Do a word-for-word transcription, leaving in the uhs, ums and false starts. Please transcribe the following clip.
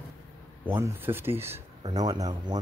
one fifty, or no, no, one.